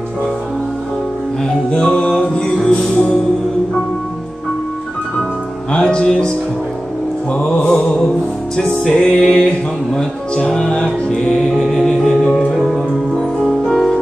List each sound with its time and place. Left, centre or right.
1.7 s music: left
5.7 s music: centre
7.3 s music: centre
12.5 s music: centre